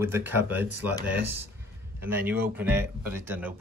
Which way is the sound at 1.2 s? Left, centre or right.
Right.